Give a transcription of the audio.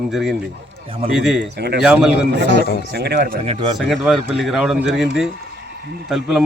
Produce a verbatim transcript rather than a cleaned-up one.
జరిగింది. ఇది యామల్గుంది సంగటివారిపల్లికి రావడం జరిగింది. తలుపుల.